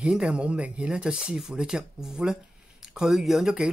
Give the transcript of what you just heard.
顯定係冇明顯咧，就視乎你隻壺咧，佢養咗幾。